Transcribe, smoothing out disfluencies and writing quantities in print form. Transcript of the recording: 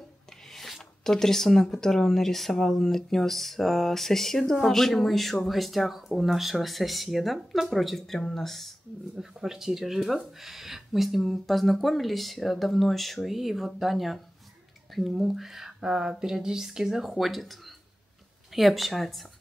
Тот рисунок, который он нарисовал, он отнес соседу. Побыли мы еще в гостях у нашего соседа. Напротив, прямо у нас в квартире живет. Мы с ним познакомились давно еще. И вот Даня к нему периодически заходит и общается.